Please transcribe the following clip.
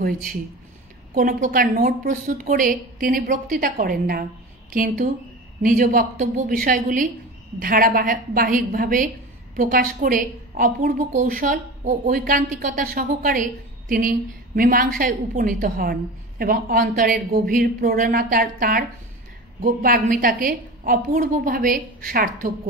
হয়েছি। কোনো প্রকার নোট প্রস্তুত করে তিনি বক্তৃতা করেন না, কিন্তু নিজ বক্তব্য বিষয়গুলি ধারাবাহিকভাবে প্রকাশ করে অপূর্ব কৌশল ও ঐকান্তিকতা সহকারে তিনি মীমাংসায় উপনীত হন এবং অন্তরের গভীর প্রেরণা তার বাগ্মিতাকে অপূর্বভাবে সার্থক।